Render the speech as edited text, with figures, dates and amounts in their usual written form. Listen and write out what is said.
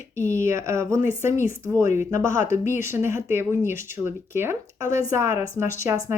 І вони самі створюють набагато більше негативу, ніж чоловіки. Але зараз в наш час.